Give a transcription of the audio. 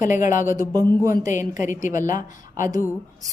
ಕಲೆಗಳಾಗೋದು, ಬಂಗು ಅಂತ ಏನು ಕರಿತೀವಲ್ಲ ಅದು.